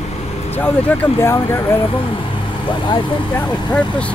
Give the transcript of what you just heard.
So they took them down and got rid of them. But I think that was purpose.